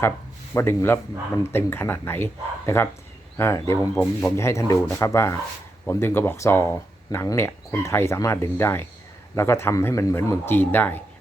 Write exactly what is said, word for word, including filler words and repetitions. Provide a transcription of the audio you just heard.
ครับว่าดึงแล้วมันเต็มขนาดไหนนะครับอ่าเดี๋ยวผมผมผมจะให้ท่านดูนะครับว่าผมดึงกระบอกซอหนังเนี่ยคนไทยสามารถดึงได้ แล้วก็ทำให้มันเหมือนเมืองจีนได้